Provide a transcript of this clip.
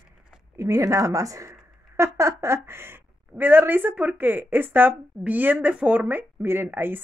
Y miren nada más. Me da risa porque está bien deforme. Miren, ahí.